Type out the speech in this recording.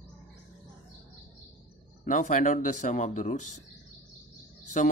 Now find out the sum of the roots. Sum.